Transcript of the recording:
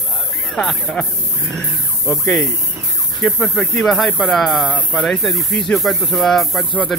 Claro. Ok. ¿Qué perspectivas hay para este edificio? ¿Cuánto se va a terminar?